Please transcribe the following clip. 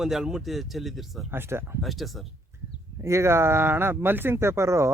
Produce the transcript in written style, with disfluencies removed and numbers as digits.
ಒಂದು 2 ಮೂಟೆ ಚೆಲ್ಲಿದ್ದೀರಿ ಸರ್. ಅಷ್ಟೇ? ಅಷ್ಟೇ ಸರ್. ಈಗ ಅಣ್ಣ, ಮಲ್ಚಿಂಗ್ ಪೇಪರು.